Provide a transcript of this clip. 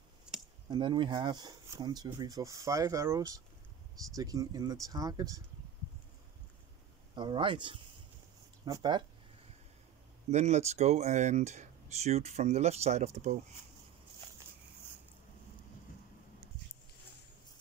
And then we have 1, 2, 3, 4, 5 arrows sticking in the target. All right, not bad. Then let's go and shoot from the left side of the bow.